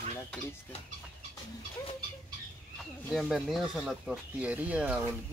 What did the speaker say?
Mira, Cristian. Bienvenidos a la tortillería Olguita.